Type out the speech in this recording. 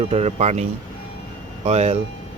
রোটারের পানি, অয়েল।